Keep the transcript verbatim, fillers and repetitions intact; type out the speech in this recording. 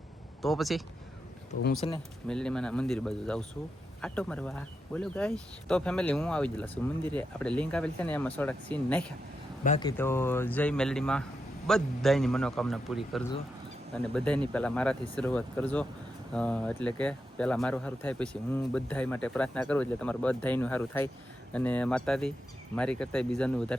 તો પછી તો હું છે ને મેલડીમાના મંદિર બાજુ જાઉં છું આટો મારવા. બોલો ગાઈસ. તો ફેમિલી, હું આવી ગયેલા છું મંદિરે. આપણે લિંક આવેલ છે ને, એમાં થોડાક સીન નાખ્યા. બાકી તો જય મેલડીમાં, બધાની મનોકામના પૂરી કરજો અને બધાની પહેલાં મારાથી શરૂઆત કરજો. અ, એટલે કે પહેલાં મારું સારું થાય, પછી હું બધાય માટે પ્રાર્થના કરું એટલે તમારું બધાયનું સારું થાય. અને માતાજી મારી કરતાંય બીજાનું વધારે.